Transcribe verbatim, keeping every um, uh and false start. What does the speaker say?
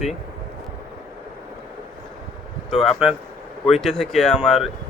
তো আপনার ওইটা থেকে আমার।